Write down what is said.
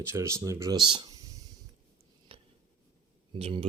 İçerisine biraz cımbız.